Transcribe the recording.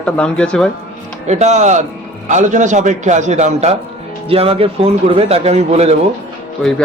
একটা দাম কি আছে ভাই? এটা আলোচনা সাপেক্ষে আছে দামটা, যে আমাকে ফোন করবে তাকে আমি বলে দেবো। তো এই।